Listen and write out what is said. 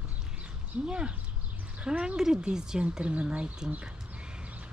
Yeah, hungry this gentleman, I think.